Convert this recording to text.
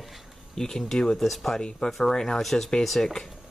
You can do with this putty, but for right now it's just basic.